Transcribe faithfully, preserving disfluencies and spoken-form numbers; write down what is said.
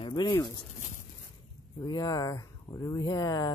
But anyways, here we are. What do we have?